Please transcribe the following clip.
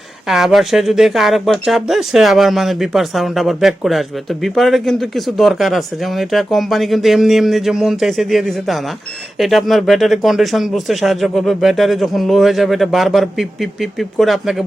আবার সে যদি একে আরেকবার চাপ দেয়, সে আবার মানে বিপার সাউন্ড আবার ব্যাক করে আসবে। তো বিপারের কিন্তু কিছু দরকার আছে, যেমন এটা কোম্পানি কিন্তু এমনি এমনি যে মন চাইছে দিয়ে দিছে তা না। এটা আপনার ব্যাটারি কন্ডিশন বুঝতে সাহায্য করবে। ব্যাটারি যখন লো হয়ে যাবে, এটা বারবার পিপ পিপ পিপ পিপ করে আপনাকে।